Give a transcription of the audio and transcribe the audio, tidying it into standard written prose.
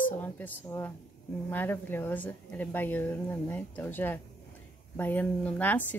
Sou uma pessoa maravilhosa, ela é baiana, né? Então já baiano não nasce.